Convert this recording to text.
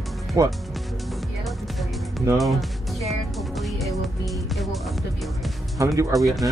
What? Yeah, I don't think so either. No. Share, hopefully it will up the viewers. How many are we at now?